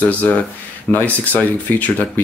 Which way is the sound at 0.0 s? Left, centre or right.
Centre.